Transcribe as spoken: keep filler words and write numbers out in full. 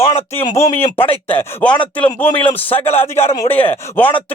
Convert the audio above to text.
வானத்தையும் பூமியும் படைத்த, வானத்திலும் பூமியிலும் சகல அதிகாரம் உடைய, வானத்துக்கு.